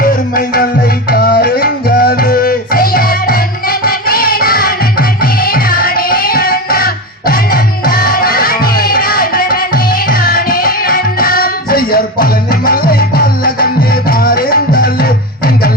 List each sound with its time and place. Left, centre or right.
0.0 s music: left